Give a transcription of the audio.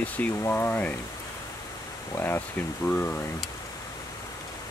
Lime, Alaskan Brewing.